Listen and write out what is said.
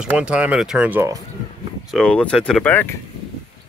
One time and it turns off. So let's head to the back.